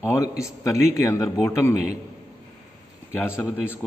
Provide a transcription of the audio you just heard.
और इस तली के अंदर बॉटम में क्या शब्द है, इसको।